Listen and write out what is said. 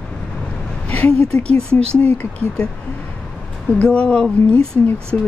Они такие смешные какие-то. Голова вниз у них все.